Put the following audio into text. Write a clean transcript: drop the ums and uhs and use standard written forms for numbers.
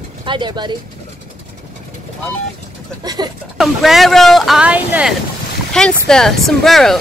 Hi there, buddy. Sombrero Island. Hence the sombrero.